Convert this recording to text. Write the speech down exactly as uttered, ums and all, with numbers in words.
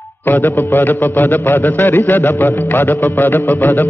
పద ప పద ప పద పద సరి సద ప పద ప పద ప పద.